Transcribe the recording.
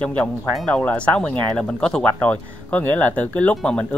Trong vòng khoảng đâu là 60 ngày là mình có thu hoạch rồi. Có nghĩa là từ cái lúc mà mình ươm.